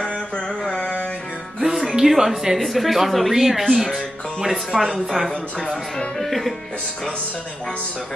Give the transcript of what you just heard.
This is, you don't understand. This is gonna be on repeat when it's finally time for Christmas. Though.